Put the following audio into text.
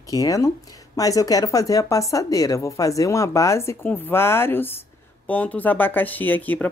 Pequeno, mas eu quero fazer a passadeira. Vou fazer uma base com vários pontos abacaxi aqui para